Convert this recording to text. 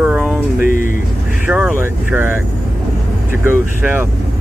We're on the Charlotte track to go south.